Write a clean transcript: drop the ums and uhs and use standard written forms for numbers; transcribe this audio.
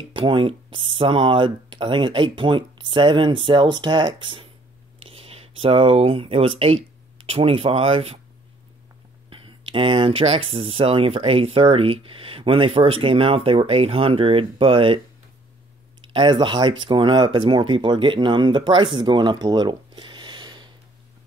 Point some odd, I think it's 8.7 sales tax. So it was $825, and Traxxas is selling it for $830. When they first came out, they were $800, but as the hype's going up, as more people are getting them, the price is going up a little.